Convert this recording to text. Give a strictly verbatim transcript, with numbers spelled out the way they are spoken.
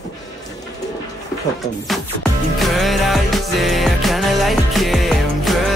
खत्म। In paradise, yeah, I kinda like it. In paradise.